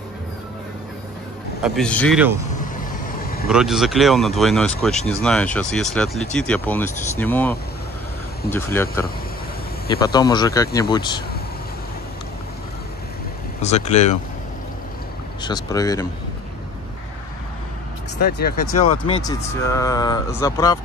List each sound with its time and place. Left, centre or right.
1.6 s speech: centre
3.2 s vehicle: left
3.4 s speech: centre
9.8 s speech: centre
13.6 s speech: left
15.4 s speech: centre
18.9 s speech: centre